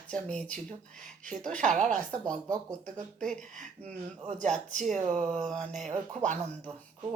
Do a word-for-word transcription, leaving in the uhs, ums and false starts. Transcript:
বাচ্চা মেয়ে ছিল, সে তো সারা রাস্তা বক বক করতে করতে ও যাচ্ছে, ও মানে ওর খুব আনন্দ, খুব।